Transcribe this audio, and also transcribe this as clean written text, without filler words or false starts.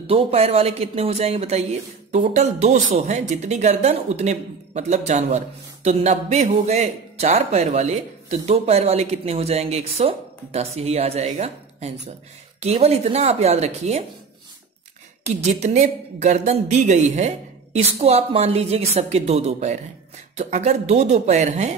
दो पैर वाले कितने हो जाएंगे बताइए? टोटल 200 हैं, जितनी गर्दन उतने मतलब जानवर, तो 90 हो गए चार पैर वाले, तो दो पैर वाले कितने हो जाएंगे? 110, यही आ जाएगा आंसर। केवल इतना आप याद रखिए कि जितने गर्दन दी गई है इसको आप मान लीजिए कि सबके दो दो पैर हैं, तो अगर दो दो पैर हैं।